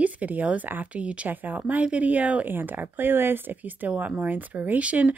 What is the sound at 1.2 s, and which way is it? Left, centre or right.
Speech, right.